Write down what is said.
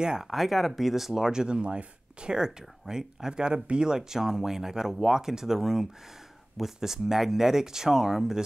Yeah, I got to be this larger than life character, right? I've got to be like John Wayne. I've got to walk into the room with this magnetic charm,